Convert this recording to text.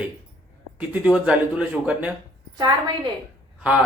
किती दिवस झाले तुला शिवकन्या? 4 महिने. हा.